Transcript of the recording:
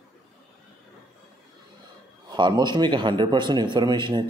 Almost మీకు 100% information అయితే.